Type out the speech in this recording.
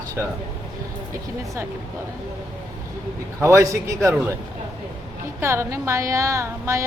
আচ্ছা। এখানে চাকরি করে। খাওয়াইছে কি কারণে? কি কারণে মায়া।